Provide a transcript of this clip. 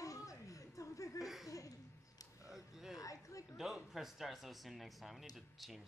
Don't pick stage. Okay. I click. Don't press start so soon next time. We need to change.